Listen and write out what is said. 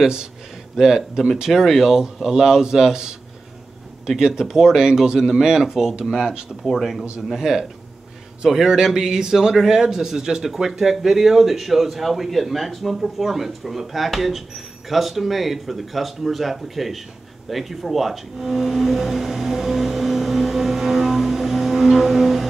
Notice that the material allows us to get the port angles in the manifold to match the port angles in the head. So here at MBE Cylinder Heads, this is just a quick tech video that shows how we get maximum performance from a package custom made for the customer's application. Thank you for watching.